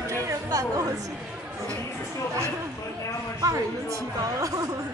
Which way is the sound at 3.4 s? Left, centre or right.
Right.